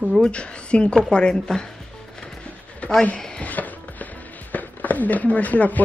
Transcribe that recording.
Rouge 540. Ay, déjenme ver si la puedo.